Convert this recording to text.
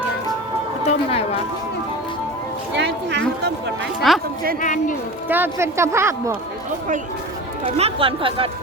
ต้มหน่อยวะ ยายทานต้มก่อนไหม ฮะ ต้มเส้น ทานอยู่ จะเป็นเจ้าภาพบ่ โอ้ค่อยมากก่อนค่อยก็